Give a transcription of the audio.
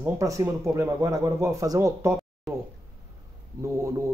Vamos para cima do problema agora. Agora eu vou fazer uma autópsia no